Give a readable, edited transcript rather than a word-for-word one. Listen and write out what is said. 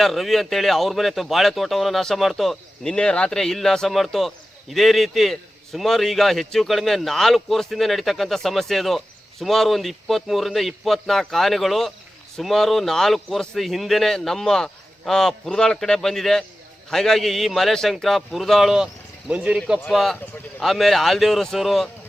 ರವಿ ಅಂತೇಳಿ ಅವ್ರ ಮನೆ ಬಾಳೆ ತೋಟವನ್ನು ನಾಶ ಮಾಡ್ತು. ನಿನ್ನೆ ರಾತ್ರಿ ಇಲ್ಲಿ ನಾಶ ಮಾಡ್ತು. ಇದೇ ರೀತಿ ಸುಮಾರು ಈಗ ಹೆಚ್ಚು ಕಡಿಮೆ 4 ವರ್ಷದಿಂದ ನಡೀತಕ್ಕಂಥ ಸಮಸ್ಯೆ ಇದು. ಸುಮಾರು ಒಂದು 23ರಿಂದ 24 ಆನೆಗಳು ಸುಮಾರು 4 ವರ್ಷದ ಹಿಂದೆನೆ ನಮ್ಮ ಪುರದಾಳ ಕಡೆ ಬಂದಿದೆ. ಹಾಗಾಗಿ ಈ ಮಲೆಶಂಕರ, ಪುರದಾಳು, ಮಂಜೂರಿಕೊಪ್ಪ, ಆಮೇಲೆ ಆಲ್ದೇವ್ರಸೂರು.